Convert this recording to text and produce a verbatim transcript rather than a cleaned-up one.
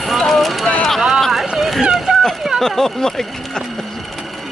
Oh my gosh. Oh my gosh.